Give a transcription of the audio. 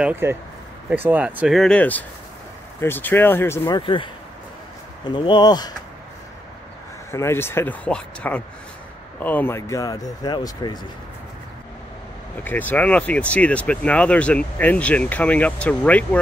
Okay, thanks a lot. So here it is. Here's the trail, here's the marker on the wall. And I just had to walk down. Oh my God, that was crazy. Okay, so I don't know if you can see this, but now there's an engine coming up to right where